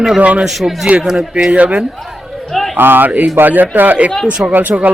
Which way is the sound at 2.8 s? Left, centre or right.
Right.